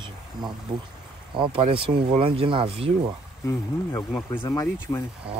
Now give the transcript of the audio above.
Uma bússola. Ó, parece um volante de navio, ó. Uhum, é alguma coisa marítima, né? Ó.